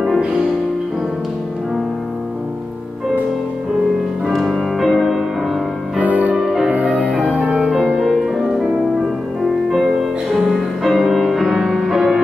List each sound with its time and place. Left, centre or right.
4.3 s music: centre
5.9 s music: right
6.3 s music: centre
6.7 s music: right
8.0 s music: centre
10.3 s music: centre